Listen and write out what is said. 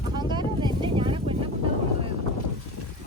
അഹങ്കാരം എന്നെ ഞാനെ പെണ്ണെ കൊണ്ടാ കൊണ്ടുപോയത്.